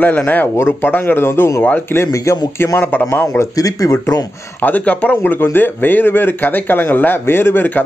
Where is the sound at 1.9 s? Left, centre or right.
Left.